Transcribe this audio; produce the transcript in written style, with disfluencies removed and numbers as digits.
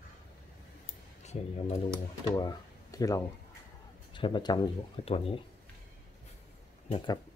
โอเคเดี๋ยวมาดูตัวที่เรา ใช้ประจำอยู่คือตัวนี้ นะครับ